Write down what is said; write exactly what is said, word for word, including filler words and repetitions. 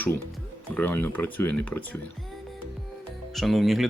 Реально працює, не працює. Шановні глядачі,